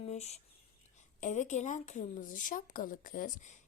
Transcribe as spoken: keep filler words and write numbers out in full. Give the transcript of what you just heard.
Eve gelen kırmızı şapkalı kız.